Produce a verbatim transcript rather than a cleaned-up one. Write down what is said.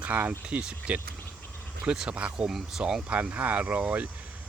คารที่ สิบเจ็ด พฤษภาคม สองพันห้าร้อย